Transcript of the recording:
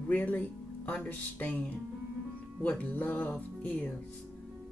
Really understand what love is.